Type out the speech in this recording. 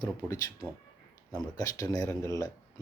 பிடிச்சிப்போம். நம்ம கஷ்ட நேரங்களில்.